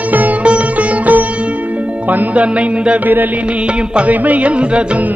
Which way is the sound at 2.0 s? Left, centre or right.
Right.